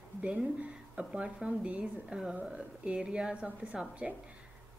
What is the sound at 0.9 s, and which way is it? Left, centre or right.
A woman's voice, centre.